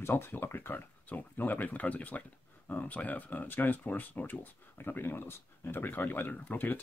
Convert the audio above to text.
Result, you'll upgrade a card. So you can only upgrade from the cards that you've selected. So I have Disguise, Force, or Tools. I can upgrade any one of those. And to upgrade a card, you'll either rotate it.